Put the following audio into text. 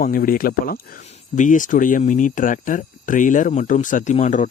வாங்க வீடியோக்குள்ள போகலாம். விஎஸ்டுடைய mini tractor, trailer மற்றும் சக்திமான்.